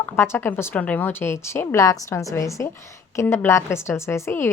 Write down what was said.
పచ్చ కెంపు stone remove చేయించి బ్లాక్ స్టోన్స్ వేసి కింద బ్లాక్ క్రిస్టల్స్ వేసి ఈ.